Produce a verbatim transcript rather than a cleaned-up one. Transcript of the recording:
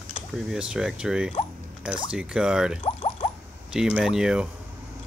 Previous directory, S D card, D menu.